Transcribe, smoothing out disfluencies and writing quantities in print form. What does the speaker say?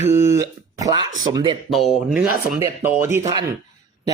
คือพระสมเด็จโต เนื้อสมเด็จโตที่ท่าน